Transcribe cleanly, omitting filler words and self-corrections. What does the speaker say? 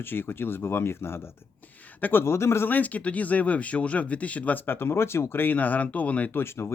І хотілося б вам їх нагадати. Так от, Володимир Зеленський тоді заявив, що вже в 2025 році Україна гарантовано і точно.